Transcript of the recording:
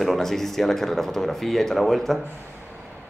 Barcelona sí existía la carrera de fotografía y toda la vuelta.